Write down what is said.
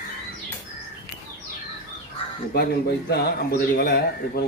இது பாருங்க நண்பா, இதுதான் 50 அடி வலை. இது பாருங்க.